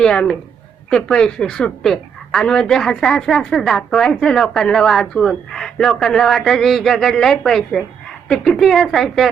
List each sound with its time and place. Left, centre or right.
0.0 s a woman's voice: centre